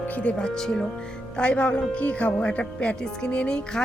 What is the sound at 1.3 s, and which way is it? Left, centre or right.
Speech, left.